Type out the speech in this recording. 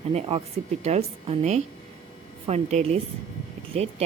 અને ઓક્સિપિટલ્સ અને ફ્રન્ટેલિસ એટલે.